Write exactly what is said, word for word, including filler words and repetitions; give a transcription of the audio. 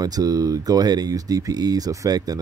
To go ahead and use D P E's effect and